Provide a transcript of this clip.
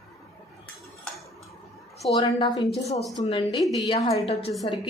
4.5 inches వస్తుందండి దియా height వచ్చేసరికి.